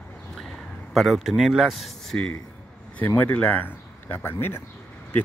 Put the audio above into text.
Para obtenerlas se muere la palmera.